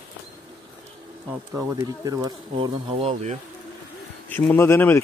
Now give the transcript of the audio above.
Altta hava delikleri var. Oradan hava alıyor. Şimdi bunu denemedik.